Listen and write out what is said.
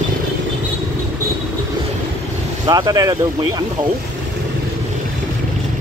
Ra tới đây là đường Nguyễn Ảnh Thủ.